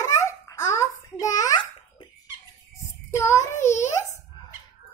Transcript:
Moral of the story is,